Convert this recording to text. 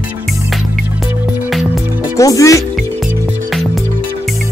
On conduit.